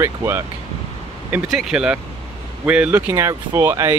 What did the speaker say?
Brickwork. In particular, we're looking out for a